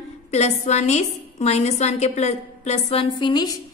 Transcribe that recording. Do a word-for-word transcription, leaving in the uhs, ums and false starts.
Plus one is minus one के plus, plus one finish.